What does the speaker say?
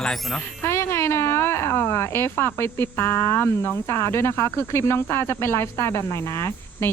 Life เนาะ ถ้ายังไงนะเอฝากไปติดตามน้องจาด้วยนะคะ คือคลิปน้องจาจะเป็นไลฟ์สไตล์แบบไหนนะ ใน